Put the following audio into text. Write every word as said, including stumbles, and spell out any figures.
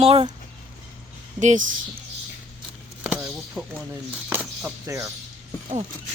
More. This. All right, we'll put one in up there. Oh.